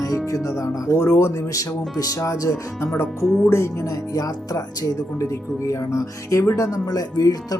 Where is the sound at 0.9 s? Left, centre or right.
Left.